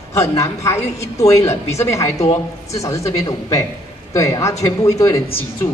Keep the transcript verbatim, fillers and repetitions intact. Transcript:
很难拍，因为一堆人比这边还多，至少是这边的五倍。对，然后全部一堆人挤住。